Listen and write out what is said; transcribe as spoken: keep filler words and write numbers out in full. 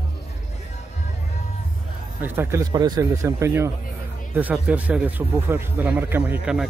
Ahí está, ¿qué les parece el desempeño de esa tercia de subwoofer de la marca mexicana?